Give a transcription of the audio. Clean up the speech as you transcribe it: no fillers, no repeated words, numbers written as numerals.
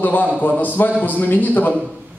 Молдаванку, а на свадьбу знаменитого.